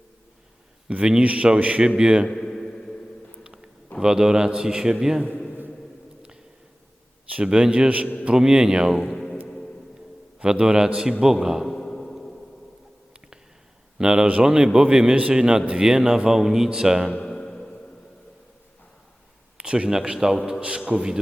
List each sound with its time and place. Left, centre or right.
0.9 s speech: right
2.0 s a man's voice: centre
2.3 s a sound: centre
3.4 s a sound: centre
4.0 s a man's voice: centre
7.3 s a man's voice: right
9.0 s music: centre
10.4 s a man's voice: centre
11.7 s a sound: centre
14.0 s a man's voice: centre
17.2 s music: centre
19.5 s a man's voice: centre